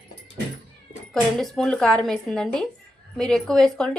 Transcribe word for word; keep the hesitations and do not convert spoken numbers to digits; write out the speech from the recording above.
ఒక రెండు స్పూన్లు కారం వేసిందండి. మీరు ఎక్కువ వేసుకోవాలంటే.